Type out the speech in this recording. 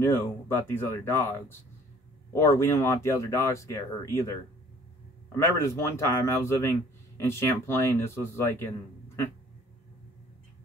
Knew about these other dogs, or we didn't want the other dogs to get hurt either. I remember this one time I was living in Champlain. This was like in